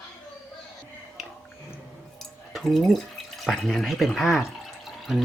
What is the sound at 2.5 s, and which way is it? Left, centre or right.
Speech, centre.